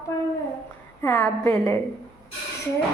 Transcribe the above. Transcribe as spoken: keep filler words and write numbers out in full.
হ্যাঁ, আপেলের। সে।